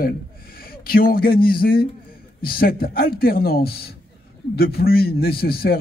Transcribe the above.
Qui ont organisé cette alternance de pluie nécessaire.